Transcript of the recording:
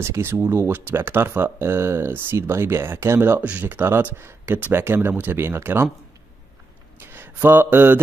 كيسولوا واش تباع هكتار، فالسيد باغي يبيعها كاملة 2 هكتارات كتباع كاملة متابعينا الكرام.